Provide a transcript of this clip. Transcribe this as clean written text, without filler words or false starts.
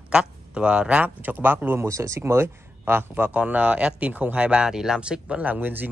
Cắt và ráp cho các bác luôn một sợi xích mới. Và con Stihl 023 thì lam xích vẫn là nguyên zin.